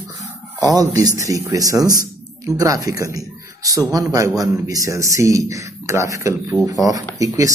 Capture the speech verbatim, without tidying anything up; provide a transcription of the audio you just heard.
all these three equations graphically. So one by one we shall see graphical proof of equation.